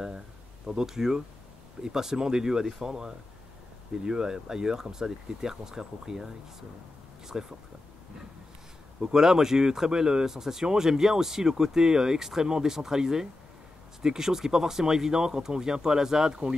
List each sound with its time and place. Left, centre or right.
0.7 s speech: centre
7.3 s speech: centre
9.0 s speech: centre